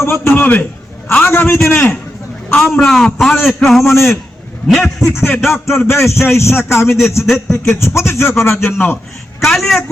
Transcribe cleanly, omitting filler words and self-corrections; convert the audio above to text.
বদ্ধভাবে আগামী দিনে আমরা তারেক রহমানের নেতৃত্বে ডক্টর ব্যারিস্টার ইশরাক আহমেদের নেতৃত্বে প্রতিষ্ঠা করার জন্য কালিয়া।